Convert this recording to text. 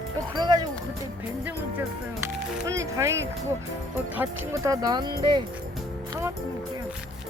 그래가지고 그때 밴드 뭉쳤어요. 언니 다행히 그거 다친 거 다 나았는데 하마터면 그냥.